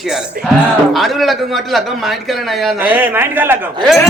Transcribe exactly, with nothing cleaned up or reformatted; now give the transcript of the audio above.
చేయాలి. అడవుల లగ్గం కాబట్టి లగ్గం మా ఇంటికెళ్ళినయ్యా. ఏ మా ఇంటికి లగ్గం.